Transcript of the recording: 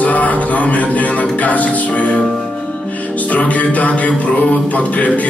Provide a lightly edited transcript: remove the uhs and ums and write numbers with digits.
За окном медленно гасит свет. Строки так и прут под крепкий.